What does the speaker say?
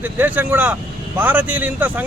దేశం కూడా భారతీయులు ఇంత.